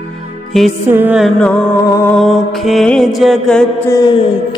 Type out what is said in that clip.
इस अनोखे जगत।